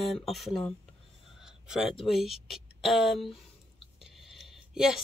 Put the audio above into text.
Off and on throughout the week. Yes.